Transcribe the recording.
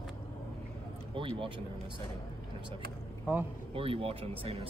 What were you watching there in the second interception? Huh? What were you watching in the second interception?